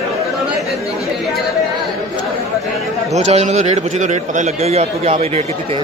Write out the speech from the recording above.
दो चार जनों तो रेट पूछी तो रेट पता लग गया आपको कि हाँ भाई रेट कितनी तेज।